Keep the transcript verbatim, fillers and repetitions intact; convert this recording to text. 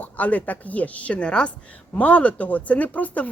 Але так є ще не раз. Мало того, це не просто.